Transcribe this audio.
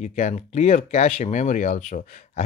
You can clear cache memory also. I